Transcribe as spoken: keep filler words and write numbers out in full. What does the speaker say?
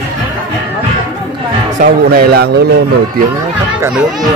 Sau vụ này làng Lô Lô nổi tiếng khắp cả nước luôn.